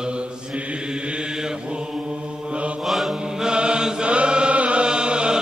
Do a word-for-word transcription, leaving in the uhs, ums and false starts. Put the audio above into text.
المسيح لقد نزل.